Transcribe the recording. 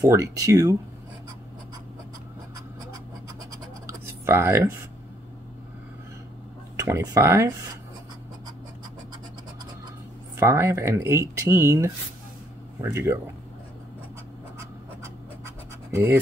42, 5, 25, 5, and 18. Where'd you go?